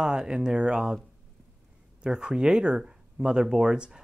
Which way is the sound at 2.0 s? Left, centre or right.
Centre.